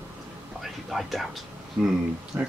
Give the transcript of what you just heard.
I doubt.